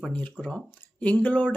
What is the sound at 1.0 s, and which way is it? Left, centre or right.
Speech, centre.